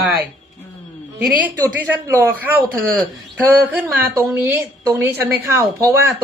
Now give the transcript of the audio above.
ทีนี้จุดที่ฉันรอเข้าเธอ เธอขึ้นมาตรงนี้ ตรงนี้ฉันไม่เข้า เพราะว่า